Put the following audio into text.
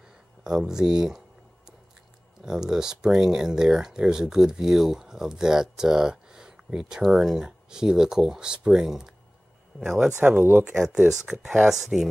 of the spring in there. There's a good view of that return helical spring. Now let's have a look at this capacity